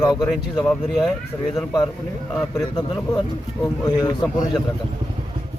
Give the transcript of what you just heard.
गावकऱ्यांची जबाबदारी आहे. सर्वजण पार प्रयत्न संपूर्ण जत्रा करणार.